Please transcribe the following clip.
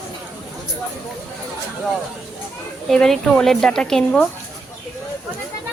এবার একটু ওলের ডাঁটা কিনবো।